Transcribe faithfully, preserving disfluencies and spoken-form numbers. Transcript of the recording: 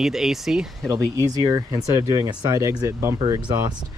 Need the A C, it'll be easier instead of doing a side exit bumper exhaust.